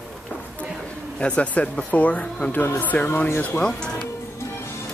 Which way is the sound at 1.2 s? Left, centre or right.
Centre.